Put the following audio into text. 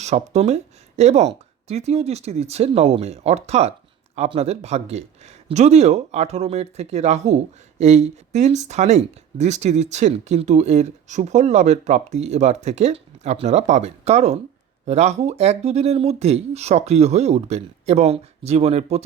সপ্তমে এবং তৃতীয় দৃষ্টি দিচ্ছেন নবমে, অর্থাৎ আপনাদের ভাগ্যে। যদিও 18 মে থেকে রাহু এই তিন স্থানেই দৃষ্টি দিচ্ছেন, কিন্তু এর সুফল লাভের প্রাপ্তি এবার থেকে আপনারা পাবেন, কারণ রাহু এক দুদিনের মধ্যেই সক্রিয় হয়ে উঠবেন এবং জীবনের প্রতি।